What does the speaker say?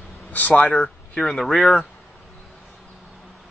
Slider here in the rear.